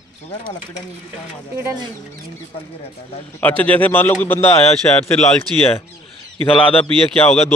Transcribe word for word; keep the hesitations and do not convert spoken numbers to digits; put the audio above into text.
Sugar वाला पीड़ा नील भी काम आ जाता है, नीम पीपल भी रहता है, डायबिटीज। अच्छा, जैसे मान लो कोई बंदा आया शहर से, लालची है कि साला आधा पिए क्या होगा।